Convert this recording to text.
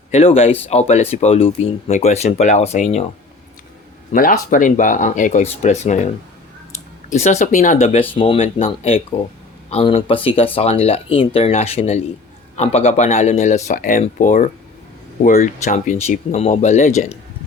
Hello guys, ako pala si Pauluping. May question pala ako sa inyo. Malakas pa rin ba ang Echo Express ngayon? Isa sa pinaka the best moment ng Echo ang nagpasikat sa kanila internationally, ang pagkapanalo nila sa M4 World Championship ng Mobile Legend.